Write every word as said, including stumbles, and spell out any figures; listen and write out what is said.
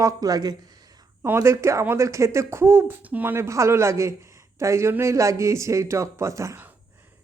টক লাগে আমাদেরকে, আমাদের খেতে খুব মানে ভালো লাগে, তাই জন্যই লাগিয়েছি এই টক পাতা।